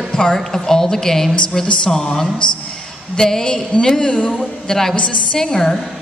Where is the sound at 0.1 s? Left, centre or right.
Left.